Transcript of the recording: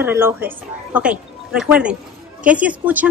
Relojes. Ok, recuerden que si escuchan